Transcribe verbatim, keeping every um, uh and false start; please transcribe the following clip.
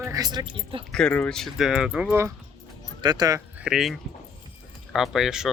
Якась ракета. Короче, да, ну во, вот эта хрень капає, що.